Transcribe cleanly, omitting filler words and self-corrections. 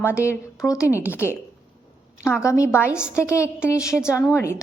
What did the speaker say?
আমাদের প্রতিনিধিকে। আগামী 22 থেকে 31শে জানুয়ারি।